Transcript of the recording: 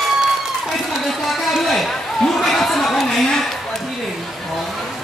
ไปสมัครเดอะสตาร์9ด้วยรู้ไหมครับสมัครวันไหนฮะ วันที่1ของ